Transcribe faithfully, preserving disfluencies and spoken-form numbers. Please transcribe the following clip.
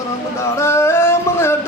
દાડે મને.